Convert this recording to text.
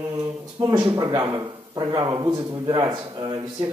С помощью программы. Программа будет выбирать из всех.